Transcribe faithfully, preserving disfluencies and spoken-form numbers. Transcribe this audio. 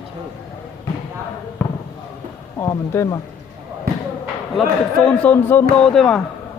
អូមែនទេមកឥឡូវទឹកសូន្យ សូន្យ សូន្យដូទេបាទ។